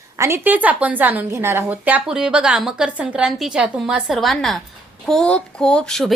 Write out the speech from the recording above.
आणि तेच आपण जाणून घेणार आहोत. त्यापूर्वी बघा, मकर संक्रांतीच्या तुम्हा सर्वांना खूप खूप शुभेच्छा.